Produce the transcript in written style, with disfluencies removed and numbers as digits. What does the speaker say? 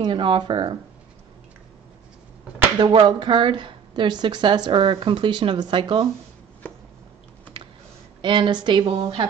An offer. The World card, there's success or completion of a cycle and a stable, happy.